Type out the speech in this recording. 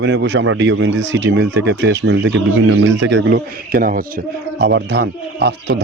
বসে আমরা ডিও কিনছি সিটি মিল থেকে, ফ্রেশ মিল থেকে, বিভিন্ন মিল থেকে এগুলো কেনা হচ্ছে। আবার ধান, আস্ত।